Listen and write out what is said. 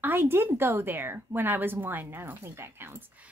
I did go there when I was 1. I don't think that counts.